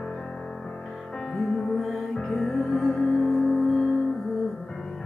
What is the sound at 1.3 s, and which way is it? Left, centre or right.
Music, centre.